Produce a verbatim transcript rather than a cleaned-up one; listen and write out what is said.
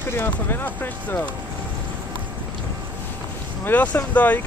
Criança bem na frente dela. Melhor você me dar aí.